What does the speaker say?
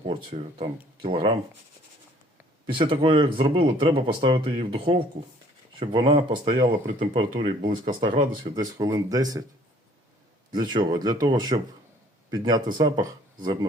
Порцію, там кілограм. Після такого, як зробили, треба поставити її в духовку, щоб вона постояла при температурі близько 100 градусів, десь хвилин 10. Для чого? Для того, щоб підняти запах зернових.